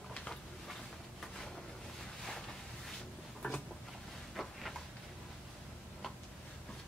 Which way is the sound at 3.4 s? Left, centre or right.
Left.